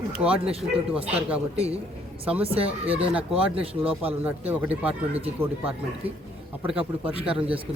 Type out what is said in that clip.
Coordination తోటి వస్తారు కాబట్టి సమస్య ఏదైనా కోఆర్డినేషన్ లోపాలు ఉన్నట్టే ఒక డిపార్ట్మెంట్ నుంచి ఇంకో డిపార్ట్మెంట్కి అప్పటికప్పుడు పరిష్కారం చేసుకునే.